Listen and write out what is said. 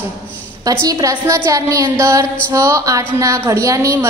પછી પ્રશ્ન 4ની અંદર 6 8ના ઘડિયાની.